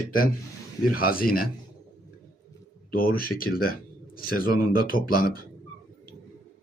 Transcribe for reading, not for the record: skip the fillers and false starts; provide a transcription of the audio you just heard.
Gerçekten bir hazine. Doğru şekilde sezonunda toplanıp.